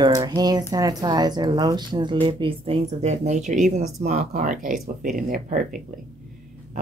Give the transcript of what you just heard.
Your hand sanitizer, lotions, lippies, things of that nature. Even a small card case will fit in there perfectly.